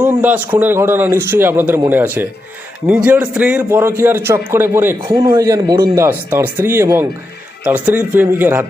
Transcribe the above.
বরুণ দাস খুনের ঘটনা নিশ্চয়ই আপনাদের মনে আছে। নিজের স্ত্রীর পরকীয়ার চক্করে পড়ে খুন হয়ে যান বরুণ দাস তার স্ত্রী এবং তার স্ত্রীর প্রেমিকের হাতে।